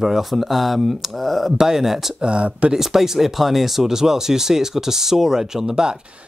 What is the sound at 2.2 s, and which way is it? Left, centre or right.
Speech, right.